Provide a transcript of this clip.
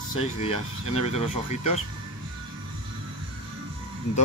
6 días. Ya han abierto los ojitos.